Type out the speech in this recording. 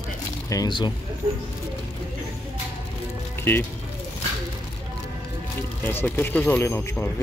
Enzo. Aqui. Essa aqui acho que eu já olhei na última vez.